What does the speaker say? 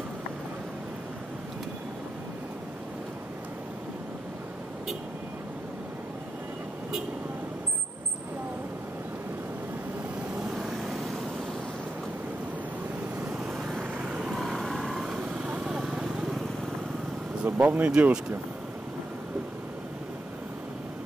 Забавные девушки.